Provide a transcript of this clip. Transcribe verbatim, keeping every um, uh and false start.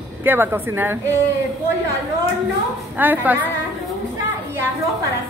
¿Qué va a cocinar? Eh, pollo al horno, ah, ensalada rusa y arroz para